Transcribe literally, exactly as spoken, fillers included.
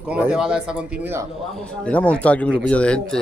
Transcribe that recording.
¿Cómo te va a dar esa continuidad? Y nos ha montado aquí un grupillo de gente.